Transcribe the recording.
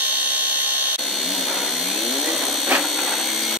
(no speech)